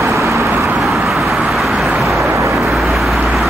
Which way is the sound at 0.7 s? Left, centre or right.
Centre.